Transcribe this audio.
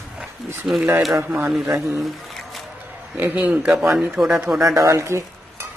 बिस्मिल्लाहिर्रहमानिर्रहीम। ये हींग का पानी थोड़ा थोड़ा डाल के।